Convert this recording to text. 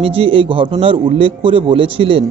স্বামীজি এই ঘটনার উল্লেখ করে বলেছিলেন।